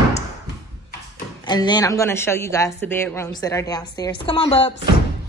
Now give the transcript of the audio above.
And then I'm gonna show you guys the bedrooms that are downstairs. Come on, Bubs.